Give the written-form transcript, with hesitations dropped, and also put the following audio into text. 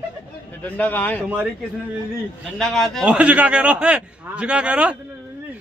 डंडा कहाँ है? तुम्हारी किसने ले ली? डंडा कहाँ से? और जगह कह रहा है, जगह कह रहा।